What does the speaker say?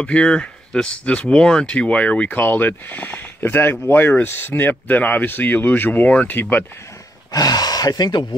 Up here, this warranty wire, we called it. If that wire is snipped, then obviously you lose your warranty. But I think the